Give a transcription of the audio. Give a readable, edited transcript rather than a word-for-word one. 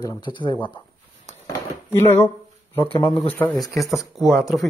La muchacha se ve guapa. Y luego, lo que más me gusta es que estas cuatro figuras.